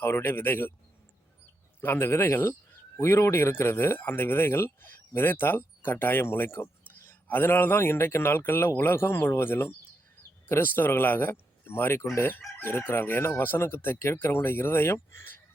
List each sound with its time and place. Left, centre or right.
0.0 s speech: left
1.8 s speech: left